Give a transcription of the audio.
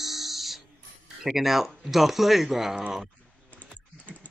Checking out the playground.